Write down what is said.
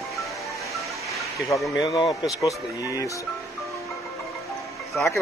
Que joga meio no pescoço. Isso. Sabe que